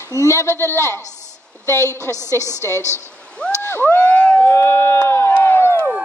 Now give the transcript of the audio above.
Nevertheless, they persisted.